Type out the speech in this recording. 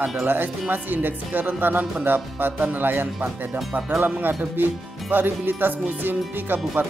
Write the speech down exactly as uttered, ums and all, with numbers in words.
Adalah estimasi indeks kerentanan pendapatan nelayan Pantai Dampar dalam menghadapi variabilitas musim di Kabupaten.